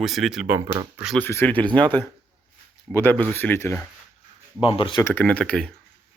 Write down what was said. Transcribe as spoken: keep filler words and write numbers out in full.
Усилитель бампера. Пришлось усилитель зняти. Буде без усилителя. Бампер все-таки не такий.